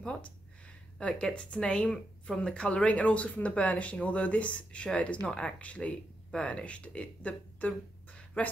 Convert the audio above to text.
Pot. It gets its name from the colouring and also from the burnishing, although this sherd is not actually burnished. The rest